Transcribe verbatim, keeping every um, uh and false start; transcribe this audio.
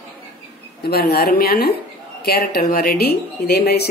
பாருங்க, அருமையான carrot halwa ready. இதே மாதிரி.